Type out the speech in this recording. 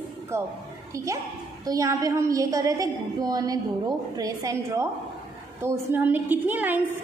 Curve. ठीक है, तो यहाँ पे हम ये कर रहे थे ઘૂંટો અને દોરો, trace and draw. तो उसमें हमने कितनी लाइंस